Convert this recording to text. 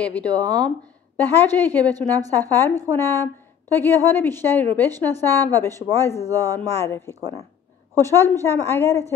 ویدیوهام به هر جایی که بتونم سفر می‌کنم تا گیاهان بیشتری رو بشناسم و به شما عزیزان معرفی کنم. خوشحال می‌شم اگر.